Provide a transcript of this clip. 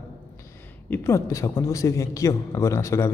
E pronto, pessoal, quando você vir aqui, ó, agora na sua gaveta.